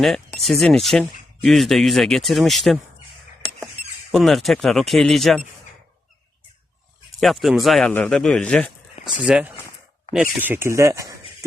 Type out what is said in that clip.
Sizin için %100'e getirmiştim. Bunları tekrar okeyleyeceğim. Yaptığımız ayarları da böylece size net bir şekilde.